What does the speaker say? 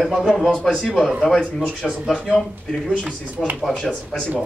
Поэтому огромное вам спасибо. Давайте немножко сейчас отдохнем, переключимся и сможем пообщаться. Спасибо вам.